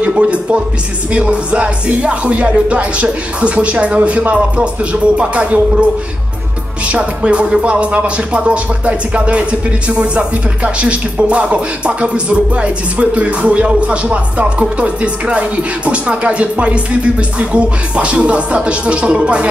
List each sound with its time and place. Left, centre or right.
0.0 s speech: right
6.9 s music: right
7.6 s speech: right